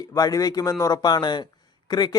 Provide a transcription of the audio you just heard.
വഴിവെക്കുമെന്നുറപ്പാണ്. Cricket.